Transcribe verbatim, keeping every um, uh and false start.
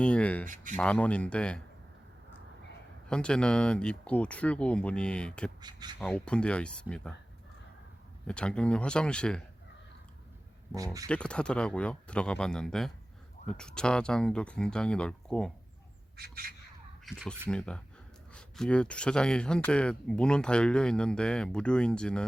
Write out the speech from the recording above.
일 만 원인데 현재는 입구 출구 문이 개, 아, 오픈되어 있습니다. 장경리 화장실 뭐 깨끗하더라고요. 들어가 봤는데 주차장도 굉장히 넓고 좋습니다. 이게 주차장이 현재 문은 다 열려 있는데 무료인지는.